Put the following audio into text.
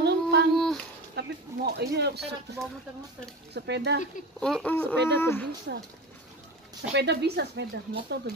Lempang. Tapi mau ini bawa muter-muter. Sepeda. Sepeda tuh bisa. Sepeda bisa, sepeda motor tuh.